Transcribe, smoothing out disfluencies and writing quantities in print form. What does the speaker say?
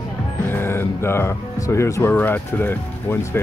And so here's where we're at today, Wednesday